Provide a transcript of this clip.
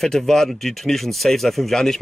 Fette Waden und die trainiere ich schon safe seit 5 Jahren nicht.